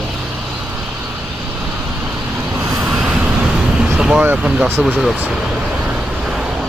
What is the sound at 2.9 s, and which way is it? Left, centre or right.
Vehicle, centre.